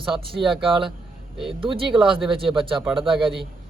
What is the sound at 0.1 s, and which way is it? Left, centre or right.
Speech, centre.